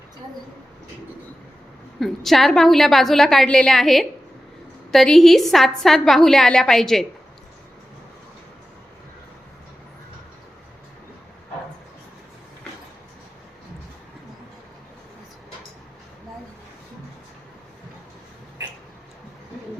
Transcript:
4 बाहुल्या बाजूला काढलेल्या आहेत, तरीही 7-7 बाहुल्या आल्या पाहिजेत.